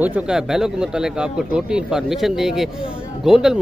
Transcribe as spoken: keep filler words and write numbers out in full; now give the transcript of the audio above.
हो चुका है। बैलों के मुतल्लिक आपको टोटल इन्फॉर्मेशन देंगे। गोंदल।